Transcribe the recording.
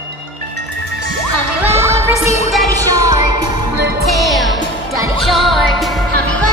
Have you ever seen Daddy Shark? Blue tail, Daddy Shark. Have you